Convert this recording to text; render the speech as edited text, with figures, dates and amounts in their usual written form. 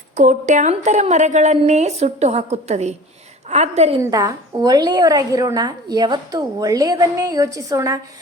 ಕೋಟ್ಯಾಂತರ ಮರಗಳನ್ನೇ ಸುಟ್ಟು ಹಾಕುತ್ತದೆ. ಆದ್ದರಿಂದ ಒಳ್ಳೆಯವರಾಗಿರೋಣ, ಯಾವತ್ತೂ ಒಳ್ಳೆಯದನ್ನೇ ಯೋಚಿಸೋಣ.